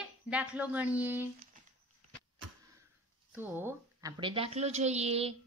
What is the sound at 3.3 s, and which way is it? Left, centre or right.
A woman's voice, centre.